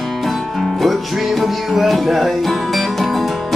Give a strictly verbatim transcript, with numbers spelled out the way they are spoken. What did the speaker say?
Would dream of you at night.